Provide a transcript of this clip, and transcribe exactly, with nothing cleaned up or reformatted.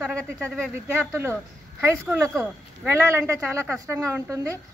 తరగతి చదివే విద్యార్థులు హై స్కూళ్ళకు వెళ్ళాలంటే చాలా కష్టంగా ఉంటుంది.